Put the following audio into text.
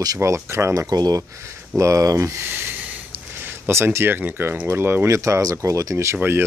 Ceva la cran acolo, la santehnică, ori la unitaz acolo, tine ceva.